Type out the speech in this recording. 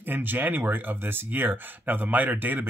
in January of this year. Now, the MITRE database